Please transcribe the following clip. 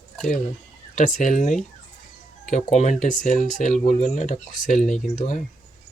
ঠিক আছে, এটা সেল নেই, কেউ কমেন্টে সেল সেল বলবেন না, এটা সেল নেই কিন্তু। হ্যাঁ।